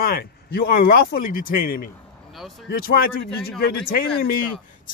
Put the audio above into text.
You unlawfully detaining me. No, sir. You're detaining me.